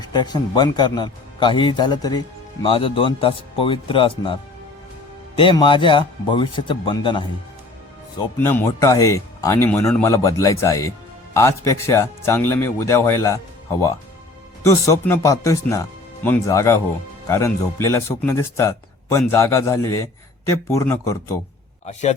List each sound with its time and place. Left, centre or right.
0.0 s a man's voice: centre
5.4 s a man's voice: centre
8.4 s a man's voice: centre